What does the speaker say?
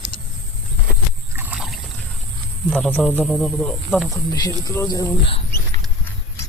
দাঁড়া দাঁড়া দাঁড়া দাঁড়া দাঁড়া দাঁড়া, বেশি ভিতরে যাবো।